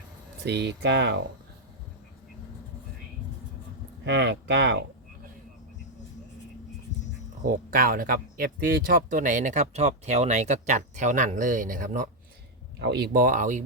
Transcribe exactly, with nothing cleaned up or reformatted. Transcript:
สี่เก้า ห้าเก้า หกเก้านะครับ FC ชอบตัวไหนนะครับ ชอบแถวไหนก็จัดแถวนั้นเลยนะครับเนาะ เอาอีกบอเอาอีก